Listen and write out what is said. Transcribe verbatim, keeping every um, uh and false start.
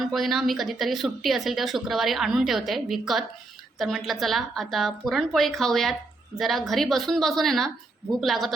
पुरणपोळी ना मी कधीतरी सुट्टी असेल तेव्हा शुक्रवारी आणून ठेवते विकत. तर म्हटलं चला आता पुरणपोळी खाऊयात. जरा घरी बसून बसून आहे ना भूक लागत.